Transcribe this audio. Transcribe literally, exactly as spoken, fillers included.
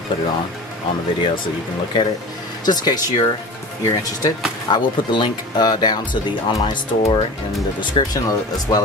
Put it on on the video so you can look at it, just in case you're you're interested. I will put the link uh, down to the online store in the description, as well.